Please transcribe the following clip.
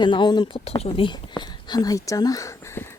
나오는 포토존이 하나 있잖아.